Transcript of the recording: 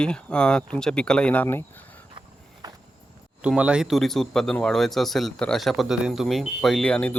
तुमच्या पिकाला येणार नाही. तुम्हालाही तुरीचं उत्पादन वाढवायचं असेल तर अशा पद्धतीने तुम्ही पहिली आणि